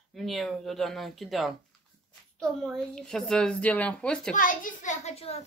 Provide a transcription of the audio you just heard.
Мне туда накидал. Что мой? Сейчас сделаем хвостик. Ма, иди сюда, я хочу.